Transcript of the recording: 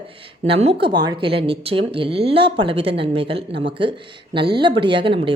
நமக்கு வாழ்க்கையில் நிச்சயம் எல்லா பலவித நன்மைகள் நமக்கு நல்லபடியாக நம்முடைய.